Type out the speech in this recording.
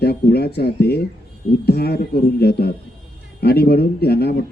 त्या कुळाचा ते उद्धार करून जातात. आणि म्हणून त्यांना म्हटलं.